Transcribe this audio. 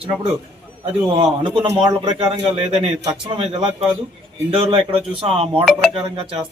వచ్చినప్పుడు అది అనుకున్న మోడల్ ప్రకారంగా లేదని తక్షణం ఇది ఎలా కాదు, ఇండోర్లో ఎక్కడో చూసాం ఆ మోడల్ ప్రకారంగా చేస్తాం.